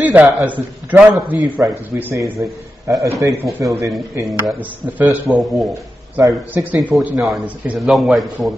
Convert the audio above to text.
See that as the drying up of the Euphrates we see as being fulfilled in the First World War. So 1649 is a long way before the